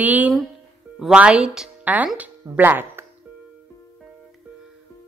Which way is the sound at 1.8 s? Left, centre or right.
Right.